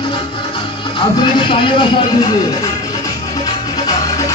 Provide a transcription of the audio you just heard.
आप सभी को तालियों का साथ दीजिए।